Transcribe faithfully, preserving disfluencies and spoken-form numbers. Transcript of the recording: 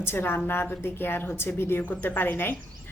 হচ্ছে রান্নার দিকে আর হচ্ছে ভিডিও করতে পারি নাই।